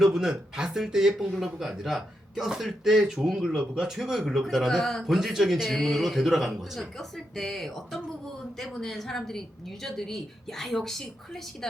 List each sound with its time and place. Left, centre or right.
0.0 s a man's voice: centre